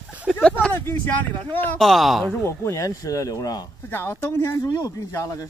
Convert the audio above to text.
又放在冰箱里了是吧？啊，那是我过年吃的，留着。这家伙冬天时候又有冰箱了，这。